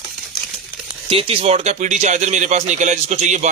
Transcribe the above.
33 वाट का PD charger मेरे पास निकला है, जिसको चाहिए।